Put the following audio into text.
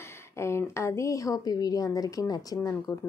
And అది hope ఈ video అందరికీ నచ్చింది అనుకుంటున్నాను.